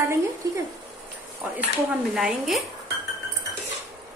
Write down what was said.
डालेंगे, ठीक है। और इसको हम मिलाएंगे।